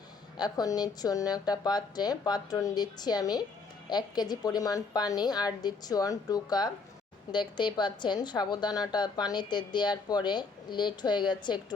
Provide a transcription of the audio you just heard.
এখন নিচ্ছি অন্য একটা পাত্রে। পাত্র দিচ্ছি আমি 1 কেজি পরিমাণ পানি আর দিচ্ছি 1-2 কাপ। দেখতেই পাচ্ছেন সাবুদানাটা পানিতে দেওয়ার পরে লেট হয়ে গেছে একটু।